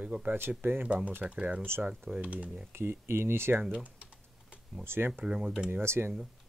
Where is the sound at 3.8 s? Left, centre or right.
Right.